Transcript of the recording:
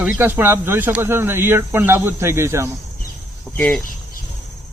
વિકાસ પણ આપ જોઈ શકો છો અને ઈયળ પણ નાબૂદ થઈ ગઈ છે આમાં. ઓકે.